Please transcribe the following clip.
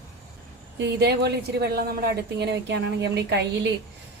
ഇതേപോലെ ഇച്ചിരി വെള്ളം നമ്മുടെ അടുത്തിങ്ങനെ വെക്കുകയാണെങ്കിൽ നമ്മുടെ ഈ കയ്യിൽ